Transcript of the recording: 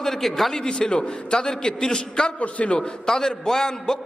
তাদেরকে গালি দিছিল, তাদেরকে তিরস্কার করছিল, তাদের বয়ান।